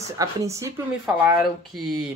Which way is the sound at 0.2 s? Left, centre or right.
Centre.